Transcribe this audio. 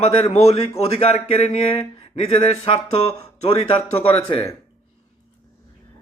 আমাদের মৌলিক অধিকার কেড়ে নিয়ে নিজেদের স্বার্থ চরিতার্থ করেছে।